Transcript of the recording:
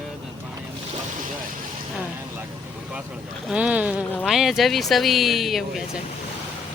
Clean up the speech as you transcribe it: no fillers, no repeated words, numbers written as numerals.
પાણી અંદર પાછું જાય. હા. એમ લાગે છે પાછળ જાય. હમ, વાંહે જવી સવી એમ કે છે.